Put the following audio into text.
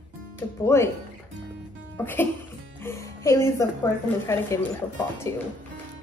Good boy. Okay. Haley's, of course, gonna try to give me her paw too.